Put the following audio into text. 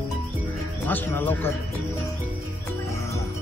Master நல்லா உட்காரு.